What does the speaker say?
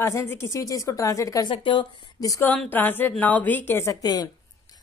आसानी से किसी भी चीज़ को ट्रांसलेट कर सकते हो, जिसको हम ट्रांसलेट now भी कह सकते हैं।